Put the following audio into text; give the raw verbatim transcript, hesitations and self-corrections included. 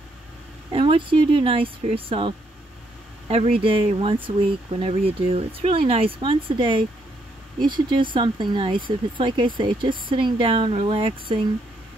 And what do you do nice for yourself every day, once a week, whenever you do? It's really nice. Once a day, you should do something nice. If it's like I say, just sitting down, relaxing.